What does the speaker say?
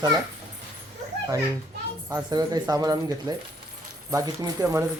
चला, आणि आज सगळं काही सामान आणून घेतलं आहे. बाकी तुम्ही ते म्हणत होते.